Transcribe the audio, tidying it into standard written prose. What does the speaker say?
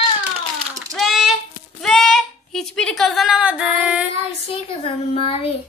Ve hiçbiri kazanamadı. Ben bir şey kazandım, mavi.